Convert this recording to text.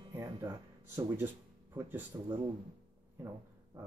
And so we just put just a little, you know,